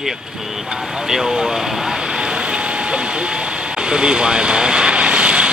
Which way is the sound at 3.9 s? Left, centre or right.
Right.